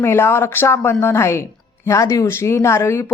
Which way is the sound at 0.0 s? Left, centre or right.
Left.